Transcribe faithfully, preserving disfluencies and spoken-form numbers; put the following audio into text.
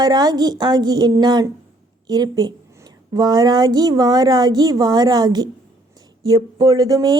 வாராகி ஆகிய நான் இருப்பேன். வாராகி வாராகி வாராகி எப்பொழுதுமே.